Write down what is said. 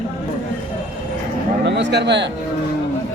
नमस्कार बाया.